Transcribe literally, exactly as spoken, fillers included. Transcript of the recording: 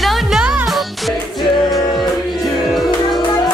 Don't know.